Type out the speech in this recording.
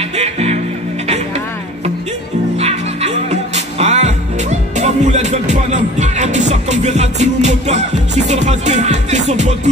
Ah, la moulette vient de Paname, intouchable comme Verratti ou Mota. Je suis sur le raté, t'es sur le.